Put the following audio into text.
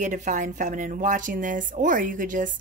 A divine feminine watching this, or you could just